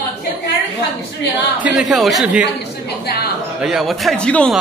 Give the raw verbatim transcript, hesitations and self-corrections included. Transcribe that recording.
天天是看你视频啊！天天看我视频，看你视频的啊！哎呀，我太激动了。